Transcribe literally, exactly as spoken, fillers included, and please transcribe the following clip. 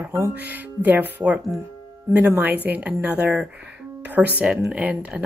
Home, therefore minimizing another person and another.